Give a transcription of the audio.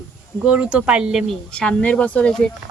গরু তো পাইলেমই, সামনের বছরে যে।